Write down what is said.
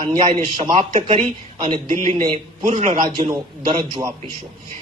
અન્યાયને સમાપ્ત કરી અને દિલ્હીને પૂર્ણ રાજ્યનો દરજ્જો આપીશું.